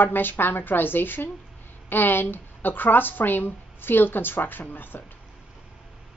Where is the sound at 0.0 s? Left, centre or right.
Left.